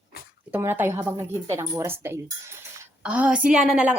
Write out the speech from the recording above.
Ito muna tayo habang naghihintay ng oras dahil si Liana na lang.